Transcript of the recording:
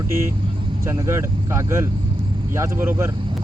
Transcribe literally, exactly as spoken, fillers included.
चंदगड, कागल याचबरोबर.